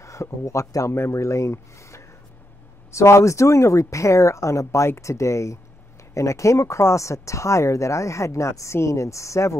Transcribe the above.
Walk down memory lane. So I was doing a repair on a bike today, and I came across a tire that I had not seen in several